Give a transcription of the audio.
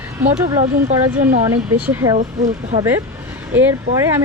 মোটো blogging করার জন্য অনেক বেশি হেল্পফুল হবে। এরপরে আমি